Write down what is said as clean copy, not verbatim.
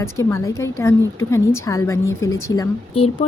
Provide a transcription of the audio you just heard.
আজকে মালাইকারিটা আমি একটুখানি ঝাল বানিয়ে ফেলেছিলাম। এরপর।